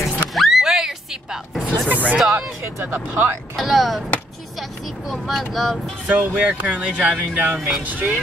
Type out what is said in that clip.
Wear your seatbelt. Let's stalk kids at the park. I love, too sexy for my love. So we are currently driving down Main Street.